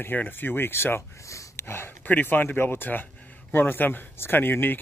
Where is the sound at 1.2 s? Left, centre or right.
Left.